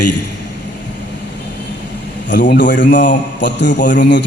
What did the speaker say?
അതുകൊണ്ട് വരുന്ന 10, 11.